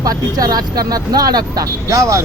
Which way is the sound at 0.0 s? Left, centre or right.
Right.